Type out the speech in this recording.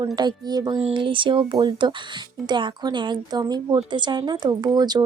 কোনটা কী, এবং ইংলিশেও বলতো, কিন্তু এখন একদমই পড়তে চায় না, তবুও জোর।